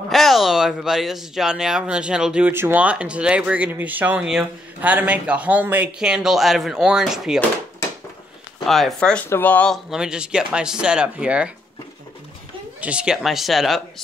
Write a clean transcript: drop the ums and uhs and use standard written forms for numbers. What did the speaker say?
Hello everybody, this is John Naon from the channel Do What You Want, and today we're going to be showing you how to make a homemade candle out of an orange peel. Alright, first of all, let me just get my setup here. Just get my setup.